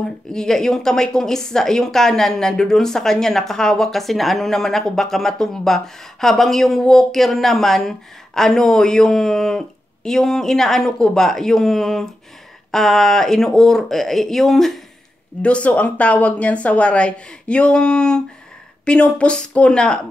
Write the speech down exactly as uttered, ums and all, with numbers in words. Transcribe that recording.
Yung kamay kong isa, yung kanan, nandoon sa kanya, nakahawak kasi na ano naman ako, baka matumba. Habang yung walker naman, ano, yung, yung inaano ko ba, yung uh, inuur, yung duso ang tawag niyan sa Waray, yung pinupus ko na.